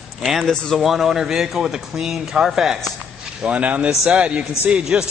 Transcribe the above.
And this is a one-owner vehicle with a clean Carfax. Going down this side, you can see just